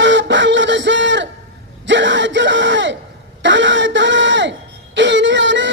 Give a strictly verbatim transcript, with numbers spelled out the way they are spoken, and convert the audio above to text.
বাংলাদেশের জেলায় জেলায়, থানায় থানায়, ইউনিয়নে।